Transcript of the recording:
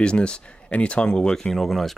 business, anytime we're working in organized